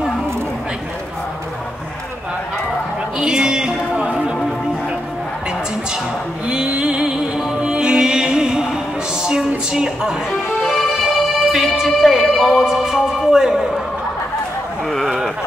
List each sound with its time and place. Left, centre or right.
3.2 s a sound: centre
6.4 s music: right
9.7 s a woman's voice: centre
10.3 s music: centre